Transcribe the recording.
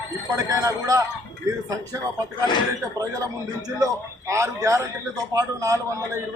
ఇప్పటికైనా కూడా మీరు సంక్షేమ పథకాలు ఏదైతే ప్రజల ముందు ఉంచిందో 6 గ్యారంటీలతో పాటు 420.